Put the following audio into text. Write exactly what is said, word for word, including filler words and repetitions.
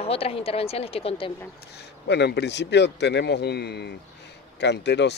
Otras intervenciones que contemplan. Bueno, en principio tenemos un cantero.